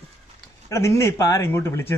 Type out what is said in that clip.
എടാ, നിന്നെ ഇപ്പൊ ആരാ ഇങ്ങോട്ട് വിളിച്ചത്?